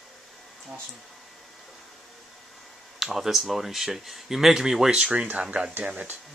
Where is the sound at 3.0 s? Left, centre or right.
Centre; by 5.7 s right.